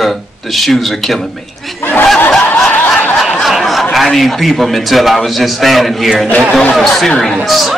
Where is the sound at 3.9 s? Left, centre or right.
Centre.